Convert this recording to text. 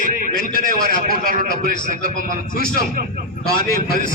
వెంటనే వారి అకౌంట్లలో డబ్బులు వేసే సందర్భం మనం చూసినాం. కానీ 10